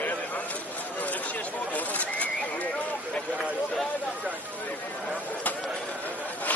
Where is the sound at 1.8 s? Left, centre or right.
Left.